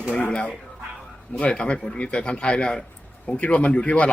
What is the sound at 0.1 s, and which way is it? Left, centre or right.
A man's voice, left.